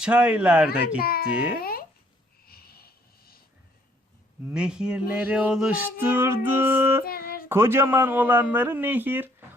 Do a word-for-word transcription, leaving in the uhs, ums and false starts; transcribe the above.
Çaylar da gitti. Nehirleri oluşturdu. Kocaman olanları nehir.